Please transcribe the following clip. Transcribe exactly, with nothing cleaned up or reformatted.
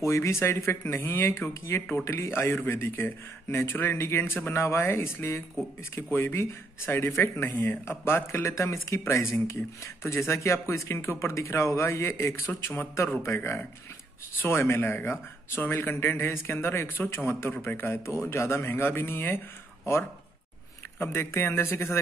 कोई भी side effect नहीं है क्योंकि ये टोटली आयुर्वेदिक है, नेचुरल इंग्रेडिएंट से बना हुआ है, इसलिए को, इसके कोई भी साइड इफेक्ट नहीं है। अब बात कर लेते हैं हम इसकी प्राइसिंग की। तो जैसा कि आपको स्क्रीन के ऊपर दिख रहा होगा, ये एक सौ चौहत्तर रुपये का है, सौ एम एल आएगा, सौ M L content है इसके अंदर, एक सौ चौहत्तर रुपये का है, तो ज़्यादा महंगा भी नहीं है। और अब देखते हैं अंदर से कैसा।